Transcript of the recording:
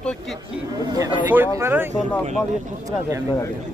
Ketki. Qo'yib bering. Mol 70 bilan deb beradi.